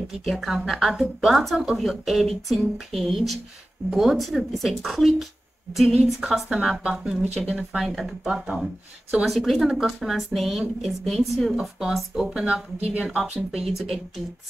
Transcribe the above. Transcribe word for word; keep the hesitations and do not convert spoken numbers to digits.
Edit the account. Now at the bottom of your editing page, go to the, it's a click delete customer button, which you're going to find at the bottom. So once you click on the customer's name, it's going to, of course, open up, give you an option for you to edit.